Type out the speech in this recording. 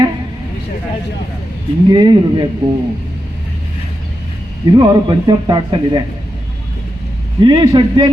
ಹಿಂಗೇ ಇರಬೇಕು. ಇದು ಅವರ bunch of thoughts ಅಲ್ಲಿ ಇದೆ. ಈ ಷಡ್ಯಂತ್ರ.